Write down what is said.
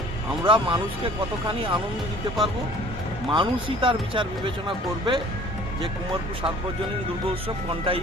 আমরা মানুষকে কতখানি আনন্দ দিতে পারবো, মানুষই তার বিচার বিবেচনা করবে যে কুমারপুর সার্বজনীন দুর্গোৎসব কোনটাই।